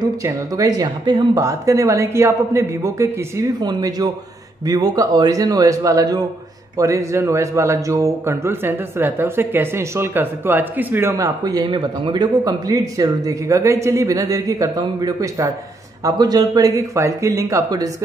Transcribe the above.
YouTube channel. तो guys यहाँ पे हम बात करने वाले हैं कि आप अपने वीवो के किसी भी फ़ोन में जो वीवो का ओरिजिन ओएस वाला जो कंट्रोल सेंटर्स रहता है उसे कैसे इंस्टॉल कर सकते हो। आज की इस वीडियो में आपको यही मैं बताऊंगा। वीडियो को कंप्लीट जरूर देखिएगा। गाइज चलिए बिना देर के करता हूँ वीडियो को स्टार्ट। आपको जरूरत पड़ेगी एक फाइल की, लिंक आपको